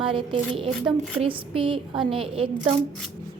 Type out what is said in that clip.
મારે તેવી એકદમ ક્રિસ્પી અને એકદમ.